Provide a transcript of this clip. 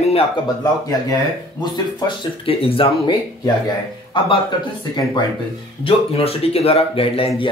में आपका बदलाव किया गया है वो सिर्फ फर्स्ट शिफ्ट के एग्जाम में किया गया है। अब बात करते हैं सेकेंड पॉइंट पे, जो यूनिवर्सिटी के द्वारा गाइडलाइन दिया।